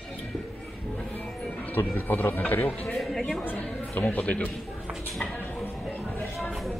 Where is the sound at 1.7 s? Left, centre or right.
Left.